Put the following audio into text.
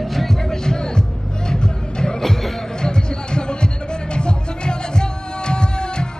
Drink, grab a shot.